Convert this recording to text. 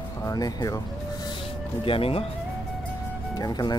अनि यो गेमिङ हो, गेम खेल्ने।